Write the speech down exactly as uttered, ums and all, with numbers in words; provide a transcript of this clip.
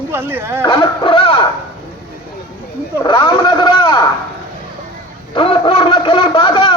ಕನಕಪುರ, ರಾಮನಗರ, ತುಮಕೂರಿನ ಕೆಲವು ಭಾಗ.